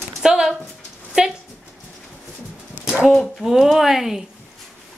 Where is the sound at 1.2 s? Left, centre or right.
Centre.